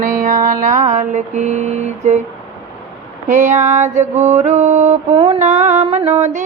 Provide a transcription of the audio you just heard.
લાલ કી જય. હે આજ ગુરુ પૂનમનો.